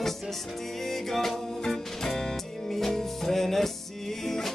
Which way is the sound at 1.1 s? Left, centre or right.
Centre.